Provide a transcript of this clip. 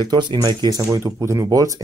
In my case, I'm going to put new bolts.